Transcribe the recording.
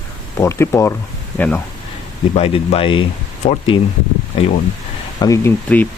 44, yan o, divided by 14, ayun, magiging 3.